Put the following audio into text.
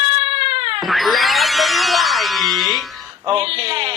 เลิศไม่ไหว โอเค นี่แหละ